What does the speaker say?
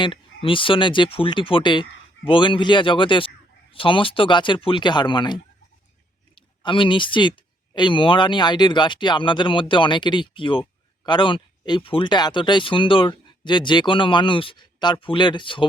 মিশ্রণে যে ফুলটি ফোটে, বোগেনভিলিয়া জগতের সমস্ত গাছের ফুলকে হার মানায়। আমি নিশ্চিত এই মহারানী আইডির গাছটি আপনাদের মধ্যে অনেকেরই প্রিয়, কারণ এই ফুলটা এতটাই সুন্দর যে যে কোনো মানুষ তার ফুলের।